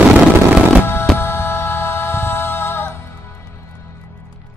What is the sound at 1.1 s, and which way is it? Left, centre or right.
Music, left.